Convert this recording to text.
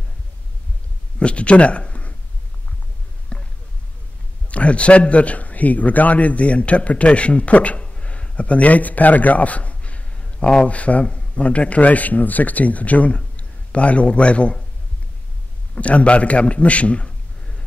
Mr. Jinnah had said that he regarded the interpretation put upon the eighth paragraph of my declaration of the 16th of June by Lord Wavell and by the Cabinet Mission.